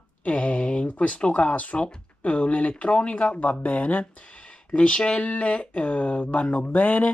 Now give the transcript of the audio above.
E in questo caso l'elettronica va bene, le celle vanno bene.